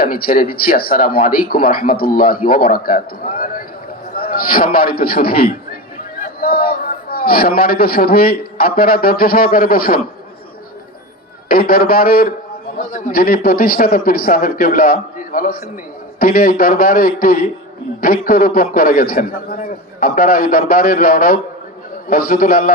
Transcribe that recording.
আমি ছেড়ে দিচ্ছি। আসসালামু আলাইকুম রহমতুল্লাহি ওয়া বারাকাতুহু। সম্মানিত সুধী, আপনারা ধৈর্য সহকারে বসুন। এই দরবারের যিনি প্রতিষ্ঠাতা পীর সাহেব কেবলা, তিনি এই দরবারে একটি বৃক্ষরোপণ করে গেছেন। আপনারা এই দরবারের রৌনক হযরতুল আল্লাহ।